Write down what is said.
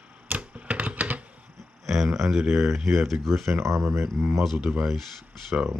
And under there, you have the Griffin Armament muzzle device. So.